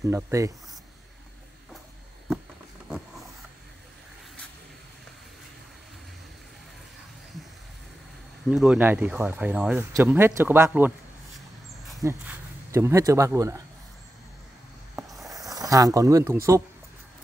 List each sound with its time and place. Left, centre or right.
0.0 s speech: centre
8.5 s speech: centre
12.0 s speech: centre
15.0 s a sound: centre
15.3 s speech: centre